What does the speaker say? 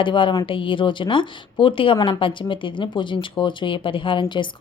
ఆదివారం అంటే ఈ రోజున పూర్తిగా మనం పంచమి తిథిని పూజించుకోవచ్చు. ఏ పరిహారం చేసుకో.